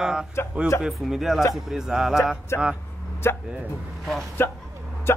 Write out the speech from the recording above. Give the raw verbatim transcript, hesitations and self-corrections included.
Oi, o perfume dela sempre exala. Ah, é.